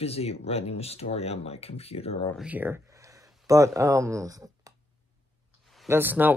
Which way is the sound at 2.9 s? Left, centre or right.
Right.